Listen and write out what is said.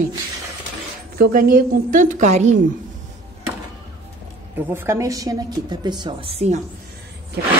Porque eu ganhei com tanto carinho. Eu vou ficar mexendo aqui, tá, pessoal? Assim, ó. Que é pra